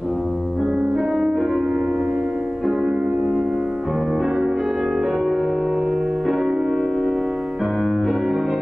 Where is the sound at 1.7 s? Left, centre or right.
Right.